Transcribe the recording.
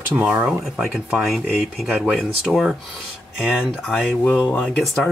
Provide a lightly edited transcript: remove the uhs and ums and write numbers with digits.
Tomorrow, if I can find a pink-eyed white in the store, and I will get started.